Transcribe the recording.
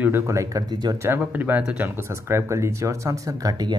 Video को like कर दीजिए और चैनल पर पहली बार आए तो चैनल को सब्सक्राइब कर लीजिए और साथ ही साथ घंटी के।